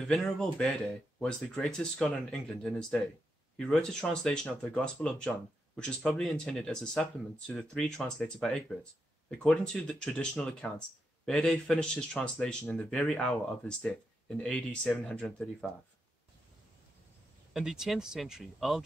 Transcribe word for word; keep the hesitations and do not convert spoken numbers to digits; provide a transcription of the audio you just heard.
The Venerable Bede was the greatest scholar in England in his day. He wrote a translation of the Gospel of John, which was probably intended as a supplement to the three translated by Egbert. According to the traditional accounts, Bede finished his translation in the very hour of his death in A D seven hundred thirty-five. In the tenth century, Earl